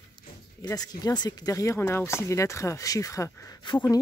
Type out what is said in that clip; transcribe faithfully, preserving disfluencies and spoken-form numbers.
Et là, ce qui est bien, c'est que derrière, on a aussi les lettres, chiffres fournis.